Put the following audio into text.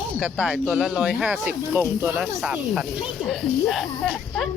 กระต่ายตัวละ150กรงตัวละ3,000 ให้กับคุณลูกค้า